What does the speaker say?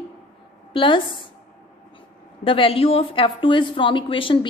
plus the value of F2 is from equation.